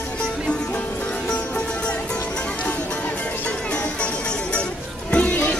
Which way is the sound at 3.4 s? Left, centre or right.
Left.